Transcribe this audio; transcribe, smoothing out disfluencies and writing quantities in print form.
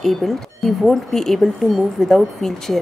Abled. He won't be able to move without wheelchair.